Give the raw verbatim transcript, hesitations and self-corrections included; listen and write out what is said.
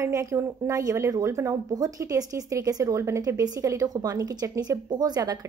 मैं क्यों ना ये वाले रोल बनाऊँ, बहुत ही टेस्टी इस तरीके से रोल बने थे। बेसिकली तो खुबानी की चटनी से बहुत ज़्यादा।